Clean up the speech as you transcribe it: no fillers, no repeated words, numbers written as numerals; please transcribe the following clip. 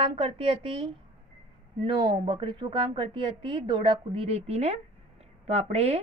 કામ કરતી હતી? નો. બકરી શું કામ કરતી હતી? દોરડા કૂદી રહી હતી ને? તો આપણે.